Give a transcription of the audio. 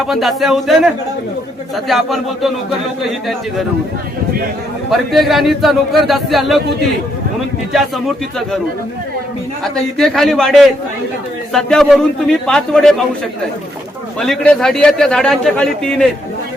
आपण दास्या होते ना, सध्या आपण बोलतो नोकर लोक, ही त्यांची घरं होती. प्रत्येक राणीचा नोकर दास्य अलग होती, म्हणून तिच्या समोर तिचं घर होत. आता इथे खाली वाडे, सध्या वरून तुम्ही पाच वडे पाहू शकताय. पलीकडे झाडी आहे, त्या झाडांच्या खाली तीन आहेत.